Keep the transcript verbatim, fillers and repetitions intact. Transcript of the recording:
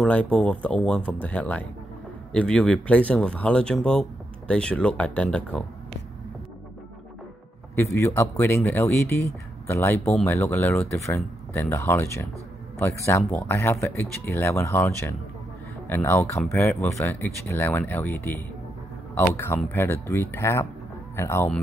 Light bulb with the old one from the headlight. If you replace them with halogen bulb, they should look identical. If you're upgrading the L E D, the light bulb might look a little different than the halogen. For example, I have an H eleven halogen, and I'll compare it with an H eleven L E D. I'll compare the three tabs, and I'll